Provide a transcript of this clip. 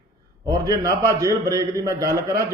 اور جے نابھا جیل بریک دی میں گل کراں۔